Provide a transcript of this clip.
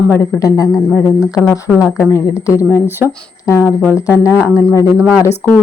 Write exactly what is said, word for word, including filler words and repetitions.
അമ്പാടിക്കുട്ടന്റെ അംഗൻവാടി ഒന്ന് കളർഫുള്ളാക്കാൻ വേണ്ടിയിട്ട് തീരുമാനിച്ചു. അതുപോലെ തന്നെ അംഗൻവാടിയിൽ നിന്ന് മാറി സ്കൂൾ.